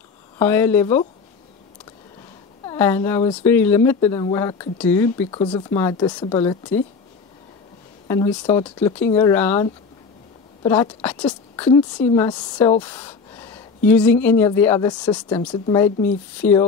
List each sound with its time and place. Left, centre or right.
0.4 s speech: centre
2.6 s speech: centre
8.1 s a woman's voice: centre